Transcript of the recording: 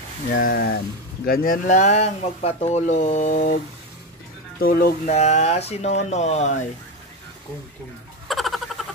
Yan. Ganyan lang magpatulog. Tulog na si Nonoy. Kung.